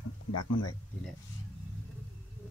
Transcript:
ดักมันไว้เรื่อยๆ